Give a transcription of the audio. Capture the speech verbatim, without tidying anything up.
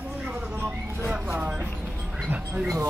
はい、どうぞ。